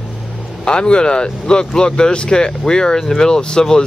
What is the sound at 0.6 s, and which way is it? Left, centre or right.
Speech, left.